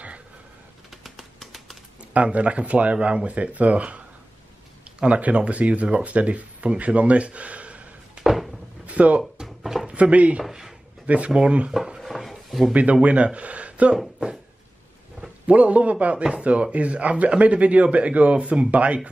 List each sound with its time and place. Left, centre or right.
0.8 s a sound: centre
2.1 s speech: right
5.0 s speech: right
8.2 s a sound: centre
8.8 s music: right
9.4 s drawer open or close: centre
9.8 s speech: right
10.4 s a sound: centre
11.1 s speech: right
12.0 s a sound: centre
12.7 s speech: right
15.4 s speech: right